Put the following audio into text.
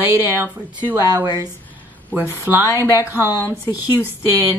Lay down for 2 hours. We're flying back home to Houston.